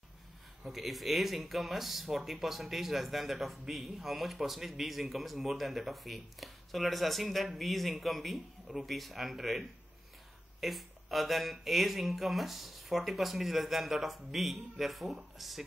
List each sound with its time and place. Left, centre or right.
0.7 s speech: centre
10.6 s speech: centre